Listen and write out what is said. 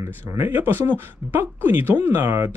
ですよね。やっぱそのバックにどんな